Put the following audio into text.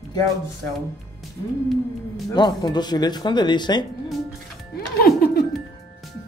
Deus do céu. Nossa, com doce de leite fica uma delícia, hein?